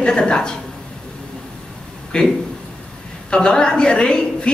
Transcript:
ال data بتاعتي. Okay؟ طب لو أنا عندي array في.